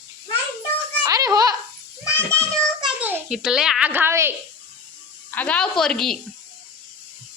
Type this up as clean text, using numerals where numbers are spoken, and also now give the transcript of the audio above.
अरे हो, इथले आघाव आहे, आगाव पोरगी.